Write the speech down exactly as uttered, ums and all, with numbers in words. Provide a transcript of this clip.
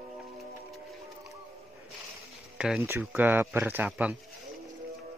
Dan juga bercabang.